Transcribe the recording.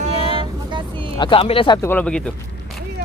Ya, makasih. Akak ambil satu kalau begitu.